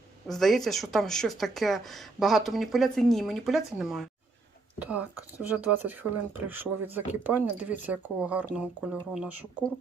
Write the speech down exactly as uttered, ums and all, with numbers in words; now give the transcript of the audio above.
Здається, що там щось таке, багато маніпуляцій. Ні, маніпуляцій немає. Так, вже двадцять хвилин пройшло від закипання. Дивіться, якого гарного кольору нашу курку.